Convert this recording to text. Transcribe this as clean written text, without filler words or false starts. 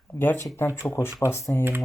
Gerçekten çok hoş bastığın yerin.